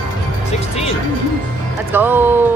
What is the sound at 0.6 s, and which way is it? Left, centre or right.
Speech, centre.